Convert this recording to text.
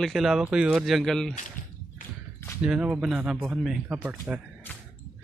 के अलावा कोई और जंगल जो है ना वो बनाना बहुत महंगा पड़ता है।